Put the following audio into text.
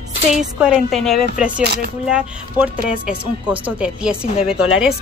$6.49 precio regular, por 3 es un costo de $19.